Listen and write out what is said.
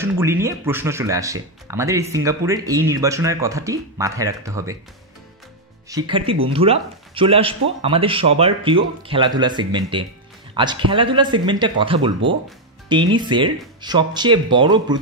নির্বাচনগুলি নিয়ে প্রশ্ন চলে আসে। আমাদের এই সিঙ্গাপুরের এই নির্বাচনের কথাটি মাথায় রাখতে হবে। শিক্ষার্থী বন্ধুরা, চলে আসবো আমাদের সবার প্রিয় খেলাধুলা সেগমেন্টে। আজ খেলাধুলা সেগমেন্টে কথা বলবো টেনিসের সবচেয়ে বড়।